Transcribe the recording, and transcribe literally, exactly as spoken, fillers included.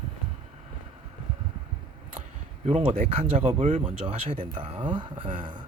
요런 거 네 칸 작업을 먼저 하셔야 된다. 예.